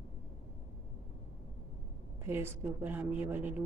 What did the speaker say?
फिर इसके ऊपर हम ये वाली लूप।